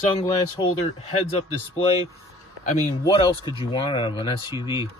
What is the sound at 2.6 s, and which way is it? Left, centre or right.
Speech, centre.